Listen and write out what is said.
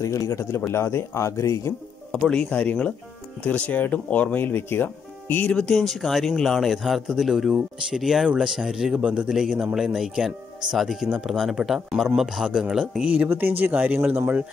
സ്ത്രീകൾ ഈ ഘട്ടത്തിൽ വല്ലാതെ ആഗ്രഹിക്കും. അപ്പോൾ ഈ കാര്യങ്ങൾ തീർച്ചയായിട്ടും ഓർമ്മയിൽ വെക്കുക. ഈ 25 കാര്യങ്ങളാണ് യഥാർത്ഥത്തിൽ ഒരു ശരിയായുള്ള ശാരീരിക ബന്ധത്തിലേക്ക് നമ്മളെ നയിക്കാൻ സാധിക്കുന്ന പ്രധാനപ്പെട്ട മർമ്മഭാഗങ്ങൾ. ഈ 25 കാര്യങ്ങൾ നമ്മൾ